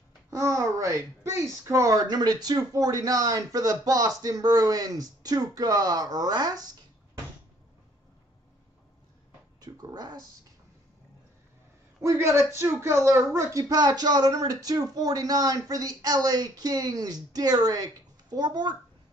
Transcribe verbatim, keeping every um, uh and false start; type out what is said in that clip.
All right, base card number to two forty-nine for the Boston Bruins, Tuukka Rask. Tuukka Rask. We've got a two-color rookie patch auto number to two forty-nine for the L A Kings, Derek Forbort.